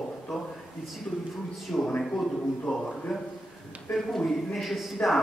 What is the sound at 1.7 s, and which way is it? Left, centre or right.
Speech, centre.